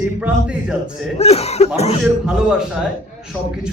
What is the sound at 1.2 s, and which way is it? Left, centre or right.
Speech, left.